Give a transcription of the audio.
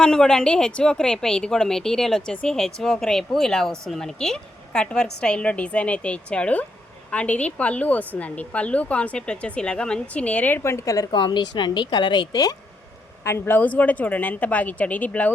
One కూడా అండి HO క్రేపే. ఇది కూడా మెటీరియల్ వచ్చేసి హెచ్ఓ క్రేపు ఇలా వస్తుంది మనకి. కట్ వర్క్ స్టైల్లో డిజైన్ అయితే ఇచ్చాడు. అండ్ ఇది పళ్ళు వస్తుందండి. పళ్ళు కాన్సెప్ట్ వచ్చేసి ఇలాగా మంచి నేరేడు పండు కలర్ కాంబినేషన్ అండి కలర్ అయితే. అండ్ బ్లౌజ్ కూడా చూడండి ఎంత బాగా ఇచ్చాడు. ఇది బ్లౌజ్.